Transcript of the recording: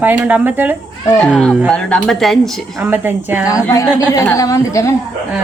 11:57. 11:55. 55. 11:20 வந்துட்டோமே.